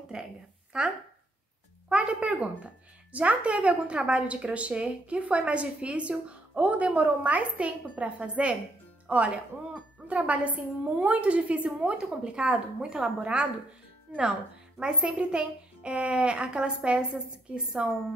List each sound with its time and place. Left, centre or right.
0.1 s a woman's voice: centre
1.9 s a woman's voice: right